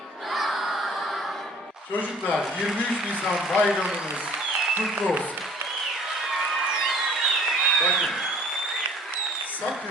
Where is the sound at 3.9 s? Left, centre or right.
Centre.